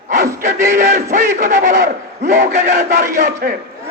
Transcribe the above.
আজকে দিনের সহি কথা বলার লোক এখানে দাঁড়িয়ে আছে।